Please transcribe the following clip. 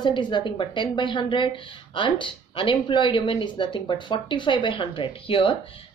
Is nothing but 10 by 100 and unemployed women is nothing but 45 by 100. Here